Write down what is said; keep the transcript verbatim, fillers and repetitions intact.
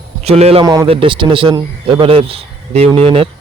চলে এলাম আমাদের ডেস্টিনেশন এবারের রিউনিয়নের।